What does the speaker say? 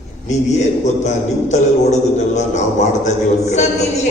ನೀವೇನು ಗೊತ್ತಾ, ನಿಮ್ಮ ತಲೆಯಲ್ಲಿ ಓಡೋದನ್ನೆಲ್ಲ ನಾವು ಮಾಡ್ತಾ ಇದೀವಿ. ಸರ್, ನೀವು.